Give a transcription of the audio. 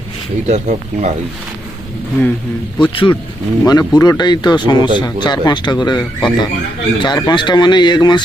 এইটা সব খোঁড়া হয়েছে। হুম হুম প্রচুর, মানে পুরোটাই তো সমস্যা। পুরোটাই। 4-5টা করে পাতা, 4-5টা মানে এক মাস।